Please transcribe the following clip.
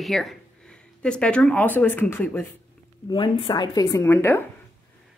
Here. This bedroom also is complete with one side facing window.